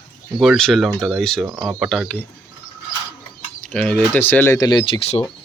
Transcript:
Gold షేడ్లో ఉంటుంది ice ఆ పటాకి. ఇదైతే సేల్ అయితే లేదు చిక్స్.